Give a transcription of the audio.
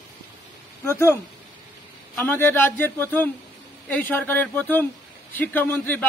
প্রথম, আমাদের রাজ্যের প্রথম, এই সরকারের প্রথম শিক্ষামন্ত্রী।